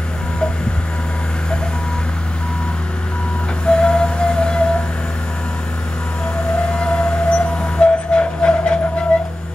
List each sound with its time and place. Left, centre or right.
3.6 s music: centre
6.7 s vehicle: centre
9.1 s a sound: centre